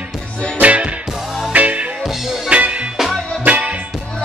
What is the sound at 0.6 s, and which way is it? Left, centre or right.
Music, right.